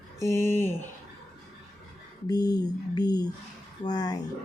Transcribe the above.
A B B Y.